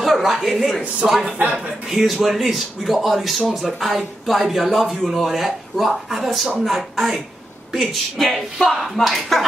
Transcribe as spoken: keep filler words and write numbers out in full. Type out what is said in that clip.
Her, right, isn't it? Right. Epic. Here's what it is. We got all these songs like, hey, baby, I love you and all that. Right, how about something like, hey, bitch. Get fucked, mate.